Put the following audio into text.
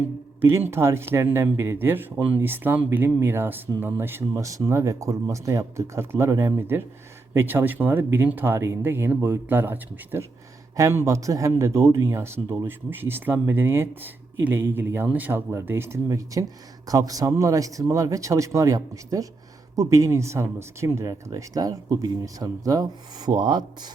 Bilim tarihçilerinden biridir. Onun İslam bilim mirasının anlaşılmasına ve korunmasına yaptığı katkılar önemlidir ve çalışmaları bilim tarihinde yeni boyutlar açmıştır. Hem Batı hem de Doğu dünyasında oluşmuş İslam medeniyet ile ilgili yanlış algıları değiştirmek için kapsamlı araştırmalar ve çalışmalar yapmıştır. Bu bilim insanımız kimdir arkadaşlar? Bu bilim insanımız da Fuat.